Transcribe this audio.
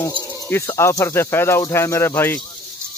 इस ऑफर से फ़ायदा उठाए मेरे भाई।